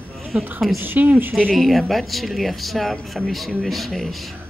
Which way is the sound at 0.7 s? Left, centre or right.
Right.